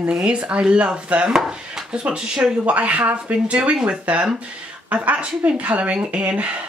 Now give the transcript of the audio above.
These, I love them. I just want to show you what I have been doing with them. I've actually been colouring in.